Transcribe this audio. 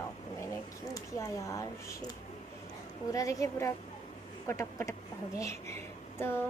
मैंने क्यों किया यार, पूरा देखिए पूरा कटक कटक हो गया। तो।